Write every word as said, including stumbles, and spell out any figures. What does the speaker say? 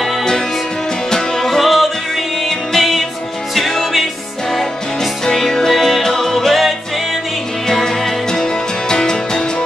All that remains to be said is three little words in the end.